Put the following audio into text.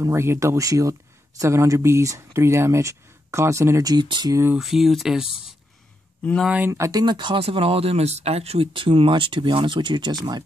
Right here, double shield, 700 Bs, 3 damage. Cost and energy to fuse is 9. I think the cost of all of them is actually too much, to be honest with you, just my